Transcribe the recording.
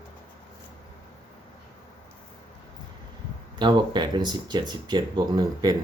9บวก8เป็น 17 17บวก1เป็น